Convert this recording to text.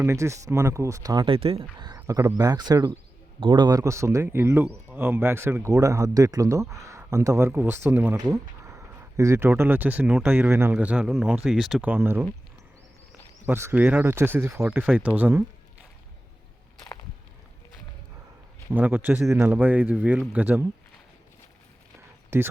నుంచి మనకు స్టార్ట్ అయితే అక్కడ బ్యాక్ సైడ్ గోడ వరకు వస్తుంది. ఇల్లు బ్యాక్ సైడ్ గోడ హద్దు ఎట్లుందో అంతవరకు వస్తుంది మనకు. ఇది టోటల్ వచ్చేసి 124 గజాలు, north east corner. Per square yard వచ్చేసి ఇది 45,000. మనకు వచ్చేసి ఇది 45,000 గజం.